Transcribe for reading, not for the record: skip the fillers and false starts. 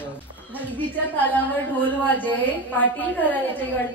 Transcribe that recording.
हलगीच्या तालावर ढोल वाजे, पाटील घराण्याचे.